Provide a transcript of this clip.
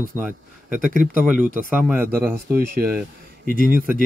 Знать. Это криптовалюта, самая дорогостоящая единица.